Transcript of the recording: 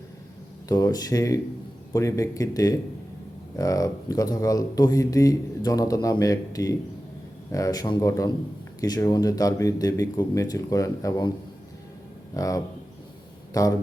তো সেই পরিপ্রেক্ষিতে গতকাল তৌহিদি জনতা নামে একটি সংগঠন কিশোরগঞ্জে তার বিরুদ্ধে বিক্ষোভ মিছিল করেন এবং তার।